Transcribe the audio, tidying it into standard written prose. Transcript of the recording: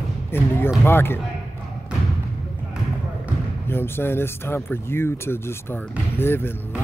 into your pocket. You know what I'm saying? It's time for you to just start living life.